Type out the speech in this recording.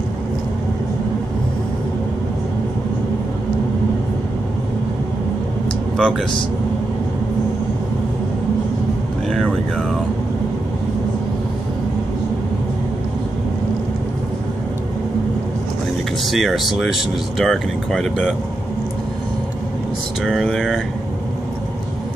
Focus. There we go. And you can see our solution is darkening quite a bit. A little stir there.